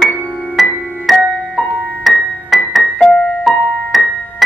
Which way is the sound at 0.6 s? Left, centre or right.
Centre.